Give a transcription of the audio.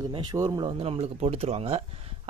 ஷோரூமில் வந்து நம்மளுக்கு போட்டு தருவாங்க.